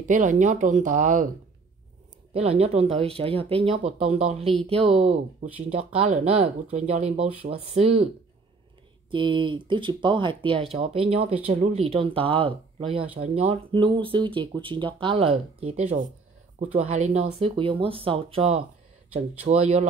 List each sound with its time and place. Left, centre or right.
0.0 s speech: right
2.3 s speech: right
9.1 s speech: right